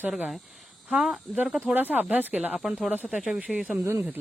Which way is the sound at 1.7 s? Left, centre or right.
Right.